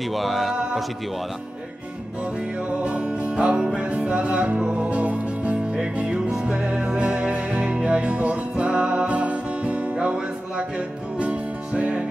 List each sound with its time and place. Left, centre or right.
0.1 s speech: centre
2.8 s music: right
11.1 s music: right